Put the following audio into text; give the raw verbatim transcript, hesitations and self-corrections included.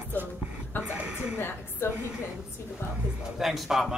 So I'm sorry, to Max, so he can speak about his logo. Thanks, Fatma.